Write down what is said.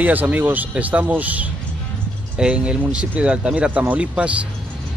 Días, amigos, estamos en el municipio de Altamira, Tamaulipas.